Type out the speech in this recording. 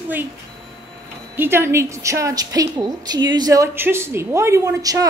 You don't need to charge people to use electricity. Why do you want to charge?